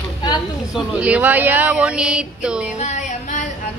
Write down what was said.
Que le vaya bonito. Que te vaya mal.